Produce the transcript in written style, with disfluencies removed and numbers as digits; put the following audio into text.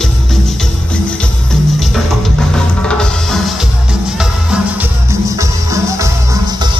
(no speech)